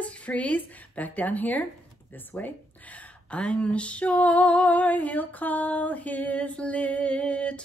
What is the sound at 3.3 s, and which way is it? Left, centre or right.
Female singing, left.